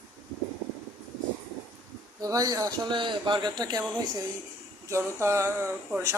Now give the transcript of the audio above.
তো ভাই, আসলে বার্গারটা কেমন হয়েছে এই জনতা?